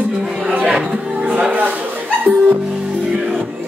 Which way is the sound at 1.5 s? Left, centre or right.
Right.